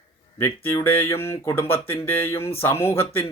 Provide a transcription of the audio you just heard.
വ്യക്തിയുടെയും കുടുംബത്തിന്റെയും സമൂഹത്തിന്റെയും.